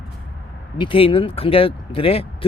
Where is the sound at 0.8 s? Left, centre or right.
Left.